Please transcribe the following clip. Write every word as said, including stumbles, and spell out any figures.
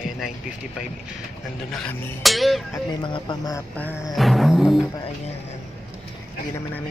Ayan, nine fifty-five. Nandun na kami. At may mga pamapa. Mga pamapa, ayan. Hindi naman namin